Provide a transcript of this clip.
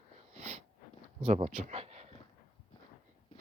Zobaczymy.